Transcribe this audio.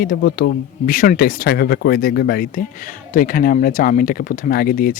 দেবো। তো ভীষণ টেস্ট হয়, এভাবে করে দেখবে বাড়িতে। তো এখানে আমরা চাউমিনটাকে প্রথমে আগে দিয়েছি।